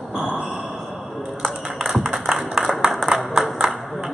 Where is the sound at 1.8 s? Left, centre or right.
Centre.